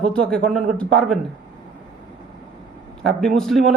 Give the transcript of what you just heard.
ফতুয়াকে খণ্ডন করতে পারবেন না। আপনি মুসলিম হলে।